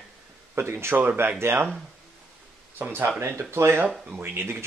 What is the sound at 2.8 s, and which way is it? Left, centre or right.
Speech, right.